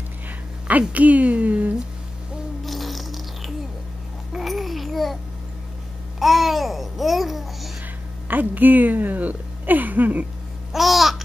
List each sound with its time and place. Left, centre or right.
0.7 s a woman's voice: right
2.6 s a sound: centre
4.3 s babbling: centre
8.3 s speech: right
10.7 s babbling: centre